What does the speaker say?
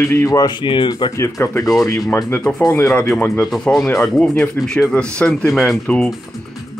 Czyli właśnie takie w kategorii magnetofony, radiomagnetofony, a głównie w tym siedzę z sentymentu.